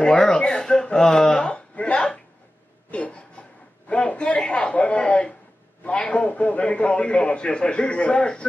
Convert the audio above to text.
World. Go. Good help. Bye-bye. Go, let me call the cops. Yes, I sure will.